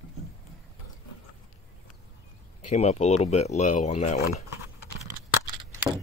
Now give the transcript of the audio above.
Came up a little bit low on that one.